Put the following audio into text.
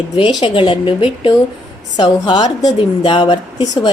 ದ್ವೇಷಗಳನ್ನು ಬಿಟ್ಟು ಸೌಹಾರ್ದದಿಂದ ವರ್ತಿಸುವ.